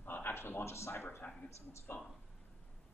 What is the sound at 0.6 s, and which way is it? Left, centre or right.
Speech, left.